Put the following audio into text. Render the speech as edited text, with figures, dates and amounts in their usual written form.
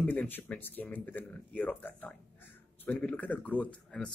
Million shipments came in within a year of that time. So when we look at a growth and a